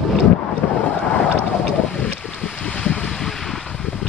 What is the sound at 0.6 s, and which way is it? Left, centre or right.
Boat, left.